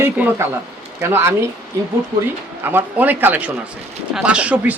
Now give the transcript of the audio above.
এই কোনো কালার কেন আমি ইনপুট করি, আমার অনেক কালেকশন আছে, 500 পিস।